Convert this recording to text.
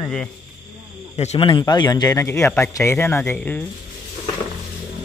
Giờ chỉ mình bao giờ chế nó chỉ là bài chế thế nó chỉ.